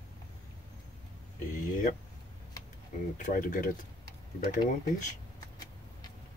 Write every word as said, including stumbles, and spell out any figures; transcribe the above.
Yep. And try to get it back in one piece.